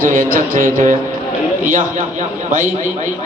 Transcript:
यांच्यात ठेवूया. या बाई.